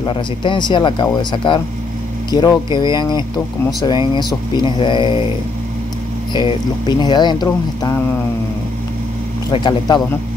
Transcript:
La resistencia la acabo de sacar. Quiero que vean esto, cómo se ven esos pines de los pines de adentro están recalentados, ¿no?